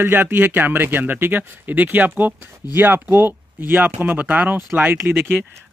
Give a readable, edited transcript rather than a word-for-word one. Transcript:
जाती है कैमरे के अंदर, ठीक है। ये देखिए आपको, ये आपको मैं बता रहा हूँ स्लाइटली, देखिए।